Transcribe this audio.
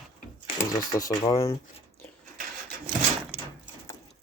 Zastosowałem.